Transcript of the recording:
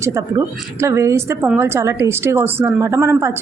వేయించేటప్పుడు ఇట్లా వేయిస్తే పొంగల్ చాలా టేస్టీగా వస్తుంది అనమాట. మనం పచ్చి.